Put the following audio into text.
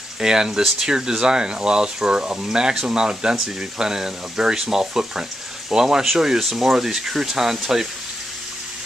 And this tiered design allows for a maximum amount of density to be planted in a very small footprint. What I want to show you is some more of these crouton type.